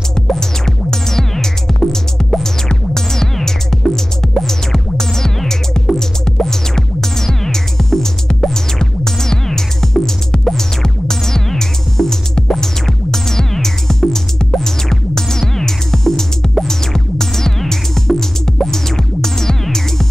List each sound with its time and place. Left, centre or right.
0.1 s music: centre